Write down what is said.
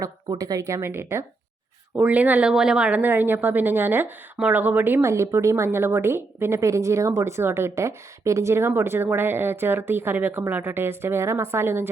കൂട്ടി കഴിക്കാൻ വേണ്ടിയിട്ട്. ഉള്ളി നല്ലതുപോലെ വഴന്ന് കഴിഞ്ഞപ്പോൾ പിന്നെ ഞാൻ മുളക് പൊടി, മല്ലിപ്പൊടി, മഞ്ഞൾ പൊടി, പിന്നെ പെരുംജീരകം പൊടിച്ചതോട്ട് ഇട്ടേ. പെരുംജീരകം പൊടിച്ചതും കൂടെ ചേർത്ത് ഈ കറി വെക്കുമ്പോഴാട്ടോ ടേസ്റ്റ്. വേറെ മസാലയൊന്നും.